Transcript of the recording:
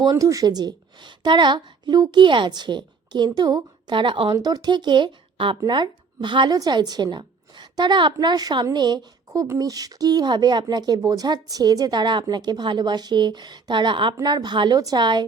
বন্ধু সেজে তারা লুকিয়ে আছে, কিন্তু তারা অন্তর থেকে আপনার ভালো চাইছে না। তারা আপনার সামনে খুব মিষ্টিভাবে আপনাকে বোঝাচ্ছে যে তারা আপনাকে ভালোবাসে, তারা আপনার ভালো চায়।